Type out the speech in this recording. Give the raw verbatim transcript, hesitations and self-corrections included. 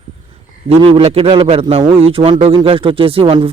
దీన్ని లక్కీ డ్రాలో పెడుతున్నాము. Each one token cost వచ్చేసి వన్.